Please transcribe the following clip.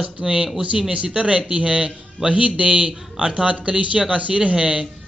वस्तुएं उसी में स्थिर रहती है। वही देह अर्थात कलीसिया का सिर है।